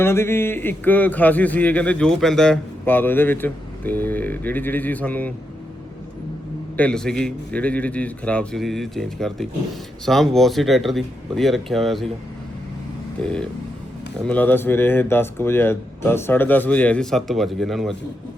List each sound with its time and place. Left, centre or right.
0.0 s a man's voice: centre
6.7 s a man's voice: centre
13.2 s a man's voice: centre